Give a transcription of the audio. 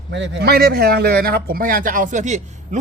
ไม่ได้แพง ไม่ได้แพงเลยนะครับ ผมพยายามจะเอาเสื้อที่